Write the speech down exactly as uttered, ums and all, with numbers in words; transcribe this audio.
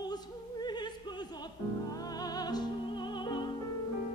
Whispers of passion.